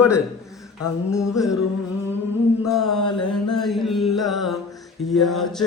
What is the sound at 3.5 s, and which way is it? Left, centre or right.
Music, centre.